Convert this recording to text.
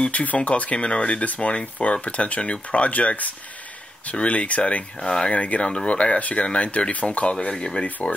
Two phone calls came in already this morning for potential new projects. So really exciting. I'm gonna get on the road. I actually got a 9:30 phone call that I gotta get ready for.